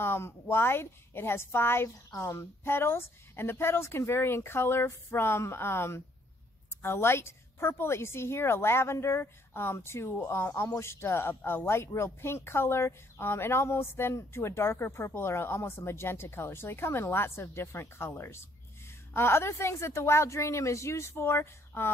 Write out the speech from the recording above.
wide. It has 5 petals, and the petals can vary in color from a light purple that you see here, a lavender, to almost a light real pink color, and almost then to a darker purple or almost a magenta color. So they come in lots of different colors. Other things that the wild geranium is used for,